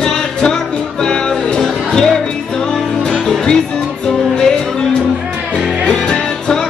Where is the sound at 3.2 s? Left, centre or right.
Centre.